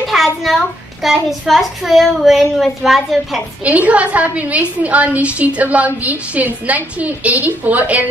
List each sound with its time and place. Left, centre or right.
0.0 s a sound: centre
1.0 s a child's voice: centre
3.6 s a woman's voice: centre